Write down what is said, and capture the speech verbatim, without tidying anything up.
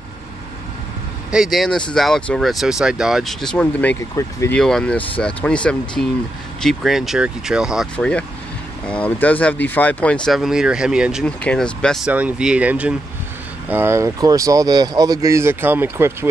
Hey Dan, this is Alex over at Southside Dodge. Just wanted to make a quick video on this uh, twenty seventeen Jeep Grand Cherokee Trailhawk for you. Um, it does have the five point seven liter Hemi engine, Canada's best-selling V eight engine. Uh, of course, all the all the goodies that come equipped with.